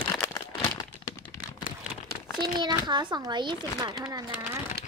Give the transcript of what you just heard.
ชิ้นนี้นะคะ 220 บาทเท่านั้นนะ